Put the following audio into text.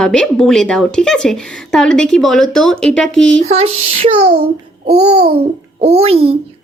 বলে দাও, ঠিক আছে? তাহলে দেখি বলো তো এটা কি? হর্ষ ও ওই।